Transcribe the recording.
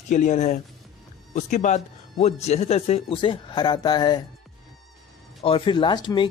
Kylian है। उसके बाद वो जैसे तैसे उसे हराता है और फिर लास्ट में।